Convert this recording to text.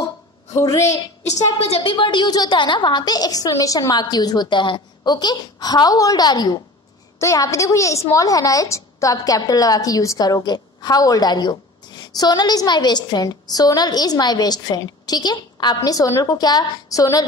Hurray, इस type का जब भी वर्ड यूज होता है ना, वहां पे exclamation mark use होता है। Okay, how old are you, तो यहाँ पे देखो ये स्मॉल है ना एच, तो आप कैपिटल लगा के यूज करोगे। How old are you. Sonal is my best friend, Sonal is my best friend, ठीक है। आपने सोनल को क्या, सोनल।